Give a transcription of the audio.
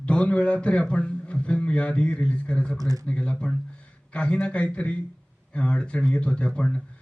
दोन वेळा तरी आपण फिल्म याआधी रिलीज करायचा प्रयत्न केला, पण काही ना काहीतरी अडचणी येत होत्या. पण.